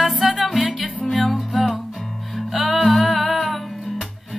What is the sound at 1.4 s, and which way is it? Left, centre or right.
Music, centre.